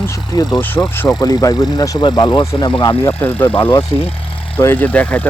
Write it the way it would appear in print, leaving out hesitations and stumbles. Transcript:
সুপ্রিয় দর্শক, সকলেই ভাই বোনেরা সবাই ভালো আছেন এবং আমি আপনাদের ভালো আছি। তো এই যে দেখাইতে।